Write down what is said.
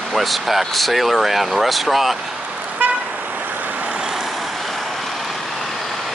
Westpac Sailor and Restaurant.